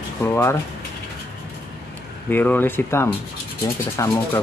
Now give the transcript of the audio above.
Keluar biru list hitam. Oke, kita sambung ke